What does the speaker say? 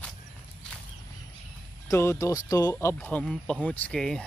तो दोस्तों अब हम पहुंच गए।